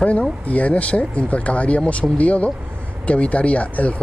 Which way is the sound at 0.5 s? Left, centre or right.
Left.